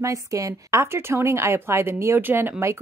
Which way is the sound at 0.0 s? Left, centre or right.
Right.